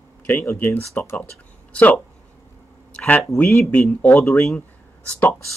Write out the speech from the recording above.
Okay, again, stock out. So had we been ordering stocks